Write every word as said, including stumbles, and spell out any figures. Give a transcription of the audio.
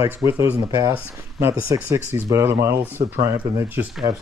Bikes with those in the past, not the six sixties, but other models of Triumph, and they just absolutely.